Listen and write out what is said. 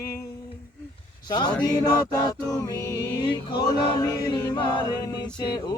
স্বাধীনতা তুমি খোলা নীলিমার নিচে।